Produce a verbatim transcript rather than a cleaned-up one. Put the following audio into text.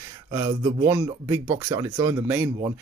Uh, the one big box set on its own, the main one,